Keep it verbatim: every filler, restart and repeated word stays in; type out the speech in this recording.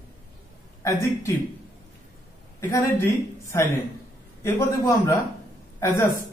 Adjective, এখানে D silent. এরপর দেখবো আমরা অ্যাডজাস্ট।